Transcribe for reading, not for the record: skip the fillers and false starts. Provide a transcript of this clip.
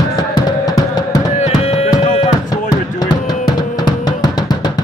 Just go back to what you're doing.